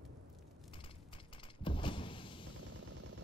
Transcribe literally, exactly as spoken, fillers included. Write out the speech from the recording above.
(no speech)